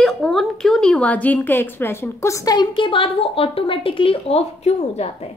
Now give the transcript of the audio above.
On क्यों नहीं हुआ जीन का एक्सप्रेशन? कुछ टाइम के बाद वो ऑटोमेटिकली ऑफ क्यों हो जाता है?